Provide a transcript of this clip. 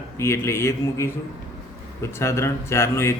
પી એટલે 1 મૂકીશું, ઓછા 3, 4નો 1.